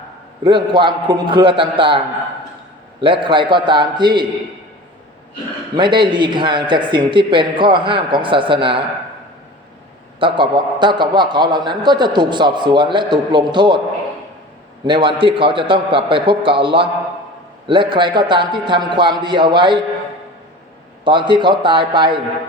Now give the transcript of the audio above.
เรื่องความคลุมเครือต่างๆ และใครก็ตามที่ไม่ได้หลีกห่างจากสิ่งที่เป็นข้อห้ามของศาสนา เท่ากับว่าเขาเหล่านั้นก็จะถูกสอบสวนและถูกลงโทษ ในวันที่เขาจะต้องกลับไปพบกับอัลลอฮ์ และใครก็ตามที่ทำความดีเอาไว้ ตอนที่เขาตายไป